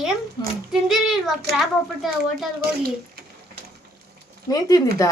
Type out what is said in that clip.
ತಿಂದಿರ್ಲಿಲ್ವಾ crab ಹೋಟೆಲ್ಗೆ ಹೋಗಿ? ನೀನು ತಿಂದಿದ್ದ?